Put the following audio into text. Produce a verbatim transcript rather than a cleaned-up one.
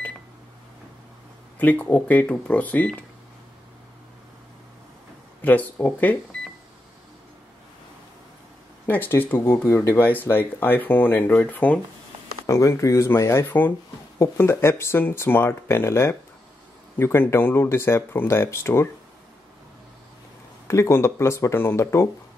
Click OK to proceed. Press OK. Next is to go to your device like iPhone, Android phone. I'm going to use my iPhone. Open the Epson Smart Panel app. You can download this app from the App Store. Click on the plus button on the top.